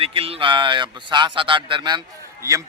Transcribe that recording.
देखील 6, 7, 8 दरम्यान.